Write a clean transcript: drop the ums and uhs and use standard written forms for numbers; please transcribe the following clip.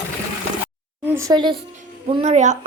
Şimdi şöyle bunları yap.